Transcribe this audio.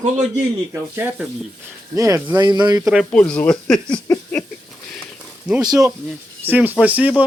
Холодильника вчепим їх. Ні, нею треба пользуватись. Ну все, Ні, всім спасибо.